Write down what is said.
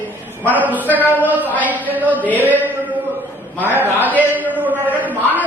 మన పుస్తకాల్లో సాహిత్యంలో దేవేంద్రుడు, రాజేంద్రుడు ఉన్నాడు, కానీ మానవ.